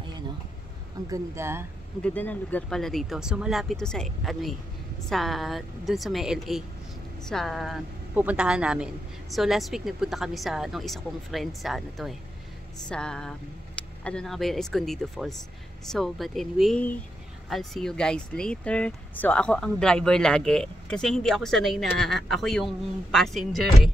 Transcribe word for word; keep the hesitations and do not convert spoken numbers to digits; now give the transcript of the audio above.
Ayan o. Ang ganda. Ang ganda ng lugar pala dito. So malapit to sa ano eh, sa dun sa may L A sa pupuntahan namin. So last week nagpunta kami sa nung isa kong friend sa ano to eh, sa ano na nga ba yun, Escondido Falls. So but anyway, I'll see you guys later. So ako ang driver lagi kasi hindi ako sanay na ako yung passenger eh.